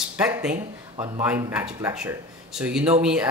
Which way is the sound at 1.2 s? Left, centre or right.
Centre.